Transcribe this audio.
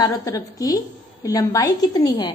चारों तरफ की लंबाई कितनी है।